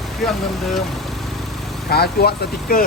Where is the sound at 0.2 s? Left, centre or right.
Centre.